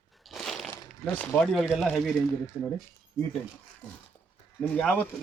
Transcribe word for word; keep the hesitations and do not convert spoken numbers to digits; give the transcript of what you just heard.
Plus body ಒಳಗೆಲ್ಲ heavy range ಇರುತ್ತೆ ನೋಡಿ ಈ ಟೈಪ್. ನಿಮ್ಗೆ ಯಾವತ್ತು.